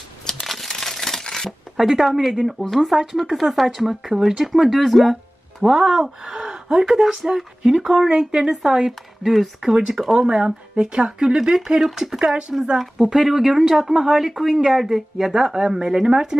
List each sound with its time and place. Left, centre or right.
0.4 s crumpling: centre
1.8 s speech: centre
5.6 s a woman's voice: centre
6.2 s gasp: centre
6.8 s a woman's voice: centre
9.6 s a woman's voice: centre
11.5 s a woman's voice: centre